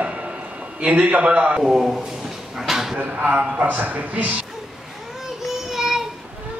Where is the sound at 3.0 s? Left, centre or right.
Right.